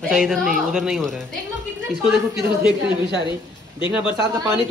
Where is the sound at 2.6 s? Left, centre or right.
Centre.